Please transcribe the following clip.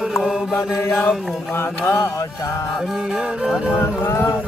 Ngubane yawukumanqosha.